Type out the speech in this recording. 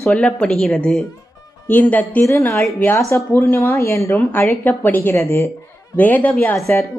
சொல்லப்படுகிறது. இந்த திருநாள் வியாச பூர்ணிமா என்றும் அழைக்கப்படுகிறது. வேதவியாசர்.